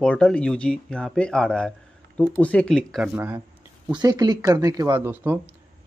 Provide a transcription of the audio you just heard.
Portal UG यहाँ पे आ रहा है, तो उसे क्लिक करना है। उसे क्लिक करने के बाद दोस्तों